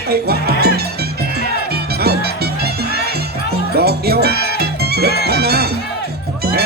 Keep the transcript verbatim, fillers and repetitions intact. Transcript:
ไอ้ขวา เอา ดอกเดียว เพชรพันนา